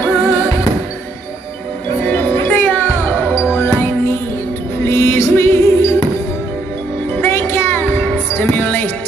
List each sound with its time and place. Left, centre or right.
0.0 s music: left
2.0 s music: left
7.1 s music: left